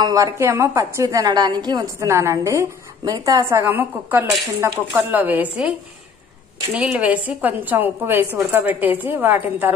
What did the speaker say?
వరకేమో పచ్చి తినడానికి ఉంచుతున్నానండి. మిగతా సగము కుక్కర్లో, చిన్న కుక్కర్లో వేసి నీళ్లు వేసి కొంచెం ఉప్పు వేసి ఉడకబెట్టేసి వాటిని.